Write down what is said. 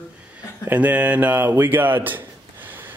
And then we got